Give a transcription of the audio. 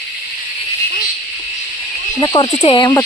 പിന്നെ കുറച്ച് ചേമ്പൊക്കെ.